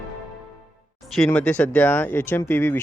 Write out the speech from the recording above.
चीनमध्ये सध्या HMPV.